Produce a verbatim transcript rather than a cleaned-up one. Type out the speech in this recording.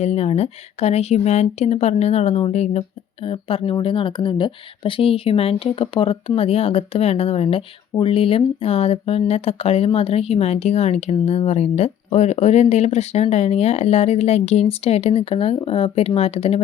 ആണ്. കാരണം ഹ്യൂമാനിറ്റി എന്ന് പറഞ്ഞ് നടന്നുകൊണ്ടിരിക്കുന്ന പറഞ്ഞുകൊണ്ട് നടക്കുന്നുണ്ട്. പക്ഷേ ഈ ഹ്യൂമാനിറ്റി ഒക്കെ പുറത്ത് മതി, അകത്ത് വേണ്ടെന്ന് പറയുന്നുണ്ട്. ഉള്ളിലും അതുപോലെ തന്നെ തക്കാളിയിലും മാത്രം ഹ്യൂമാനിറ്റി കാണിക്കണമെന്ന് പറയുന്നുണ്ട്. ഒരു ഒരു എന്തെങ്കിലും പ്രശ്നം ഉണ്ടായിരുന്നെങ്കിൽ എല്ലാവരും ഇതിൽ അഗെയിൻസ്റ്റ് ആയിട്ട് നിൽക്കുന്ന പെരുമാറ്റത്തിന്.